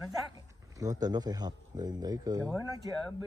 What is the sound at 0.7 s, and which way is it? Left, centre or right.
Speech, centre.